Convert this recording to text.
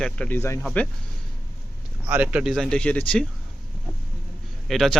একটা ডিজাইন হবে। আরেকটা ডিজাইন দেখিয়ে দিচ্ছি। এটা।